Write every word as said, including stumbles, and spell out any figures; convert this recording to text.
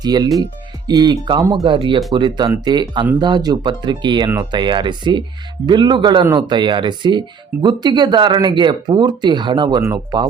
ರೀತಿಯಲ್ಲಿ ಈ ಕಾಮಗಾರಿಯ ಕುರಿತಂತೆ ಅಂದಾಜು ಪತ್ರಿಕೆಯನ್ನು ತಯಾರಿಸಿ, ಬಿಲ್ಲುಗಳನ್ನು ತಯಾರಿಸಿ, ಗುತ್ತಿಗೆದಾರನಿಗೆ ಪೂರ್ತಿ ಹಣವನ್ನು ಪಾವತಿ.